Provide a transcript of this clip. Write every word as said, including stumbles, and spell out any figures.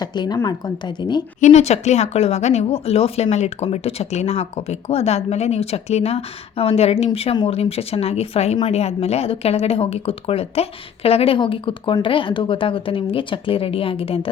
ಚಕ್ಲಿನ ಮಾಡ್ಕೊತಾ ಇದ್ದೀನಿ. ಇನ್ನು ಚಕ್ಲಿ ಹಾಕೊಳ್ಳುವಾಗ ನೀವು ಲೋ ಫ್ಲೇಮಲ್ಲಿ ಇಟ್ಕೊಂಡ್ಬಿಟ್ಟು ಚಕ್ಲಿನ ಹಾಕ್ಕೋಬೇಕು. ಅದಾದಮೇಲೆ ನೀವು ಚಕ್ಲಿನ ಒಂದೆರಡು ನಿಮಿಷ ಮೂರು ನಿಮಿಷ ಚೆನ್ನಾಗಿ ಫ್ರೈ ಮಾಡಿ ಆದಮೇಲೆ ಅದು ಕೆಳಗಡೆ ಹೋಗಿ ಕುತ್ಕೊಳ್ಳುತ್ತೆ. ಕೆಳಗಡೆ ಹೋಗಿ ಕುತ್ಕೊಂಡ್ರೆ ಅದು ಗೊತ್ತಾಗುತ್ತೆ ನಿಮಗೆ ಚಕ್ಲಿ ರೆಡಿ ಆಗಿದೆ ಅಂತ.